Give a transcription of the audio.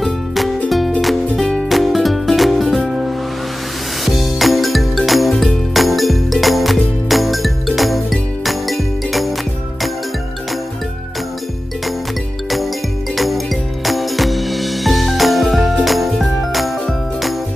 (no speech)